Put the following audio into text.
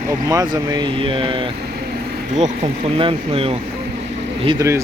Обмазаний двохкомпонентною.